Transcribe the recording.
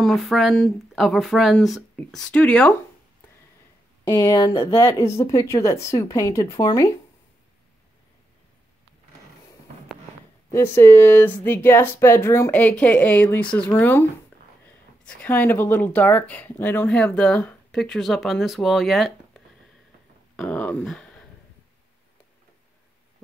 A friend of a friend's studio. And that is the picture that Sue painted for me. This is the guest bedroom, aka Lisa's room. It's kind of a little dark, and I don't have the pictures up on this wall yet.